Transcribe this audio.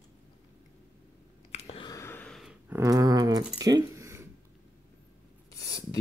Okay. It's